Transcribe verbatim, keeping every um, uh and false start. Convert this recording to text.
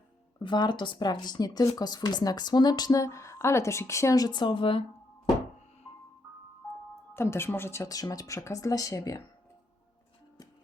Warto sprawdzić nie tylko swój znak słoneczny, ale też i księżycowy. Tam też możecie otrzymać przekaz dla siebie.